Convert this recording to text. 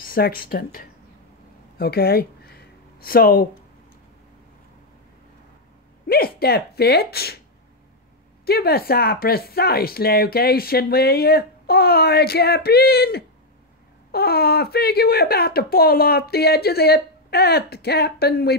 Sextant. Okay? So, Mr. Fitch, give us our precise location, will you? Aye, Captain. I figure we're about to fall off the edge of the earth, Captain. We